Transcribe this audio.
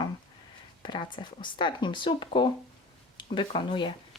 Pracę w ostatnim słupku wykonuję.